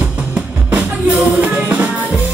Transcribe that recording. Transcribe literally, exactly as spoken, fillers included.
อยู่ใน